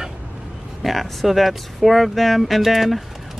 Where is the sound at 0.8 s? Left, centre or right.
Centre.